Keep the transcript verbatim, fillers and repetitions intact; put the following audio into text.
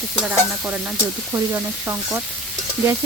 চুলা রান্না করে না, যেহেতু খড়ির অনেক সংকট। গ্যাসে।